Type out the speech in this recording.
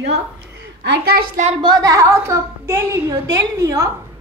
Arkadaşlar bu da o top deliniyor, deliniyor.